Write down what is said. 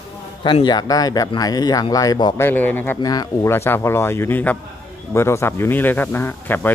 ท่านอยากได้แบบไหนอย่างไรบอกได้เลยนะครับนะฮะอู่ราชาพลอยอยู่นี่ครับเบอร์โทรศัพท์อยู่นี่เลยครับนะฮะแคปไว้